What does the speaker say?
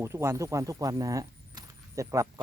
ทุกวันทุกวันทุกวันนะฮะ จะกลับ